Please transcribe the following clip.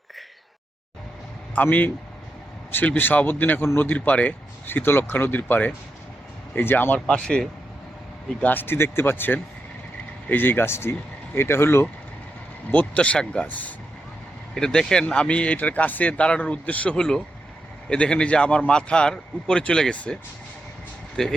আমি শিল্পী শাহাবুদ্দিন এখন নদীর পাড়ে, শীতলক্ষ্যা নদীর পাড়ে। এই যে আমার পাশে এই গাছটি দেখতে পাচ্ছেন, এই যে গাছটি, এটা হলো বোত্তা শাক গাছ। এটা দেখেন, আমি এটার কাছে দাঁড়ানোর উদ্দেশ্য হলো, এ দেখেন এই যে আমার মাথার উপরে চলে গেছে। তো।